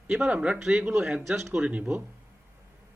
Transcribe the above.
এবার আমরা ট্রেগুলো অ্যাডজাস্ট করে নিব।